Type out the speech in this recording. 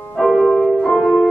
(no speech)